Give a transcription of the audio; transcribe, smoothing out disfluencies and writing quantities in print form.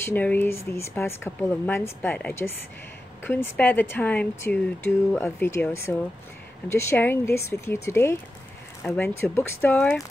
Stationeries these past couple of months, but I just couldn't spare the time to do a video, so I'm just sharing this with you today. I went to a bookstore.